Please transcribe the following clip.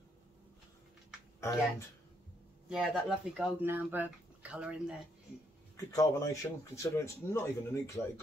And yeah, that lovely golden amber colour in there. Good carbonation, considering it's not even a nucleated.